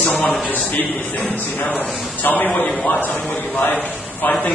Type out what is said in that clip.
Someone to just feed me things, you know, like, tell me what you want, tell me what you like, find things.